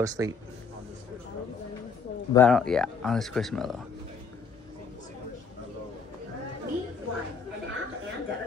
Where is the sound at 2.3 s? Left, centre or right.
Centre.